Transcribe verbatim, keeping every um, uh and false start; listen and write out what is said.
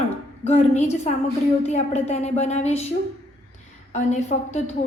ઘરની જ સામગ્રીઓથી આપણે તેને બનાવીશું અને ફક્ત થોડું.